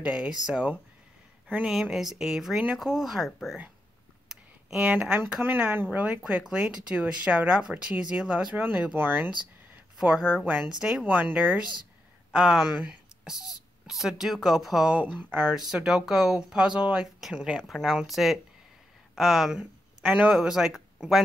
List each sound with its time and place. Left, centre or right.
0.0 s speech: centre
4.3 s a sound: centre
5.4 s speech: right
9.9 s speech: centre
10.4 s speech: right
10.7 s speech: centre
11.1 s speech: right
12.8 s a sound: centre
13.8 s speech: centre
14.9 s speech: centre
15.7 s speech: centre
19.6 s speech: centre
20.3 s speech: centre